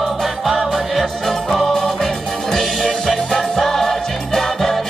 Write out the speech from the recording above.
По воде шелковой. Приезжай, казаченька, да.